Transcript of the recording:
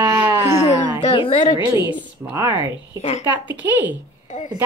The little really key. Smart. He took out the key.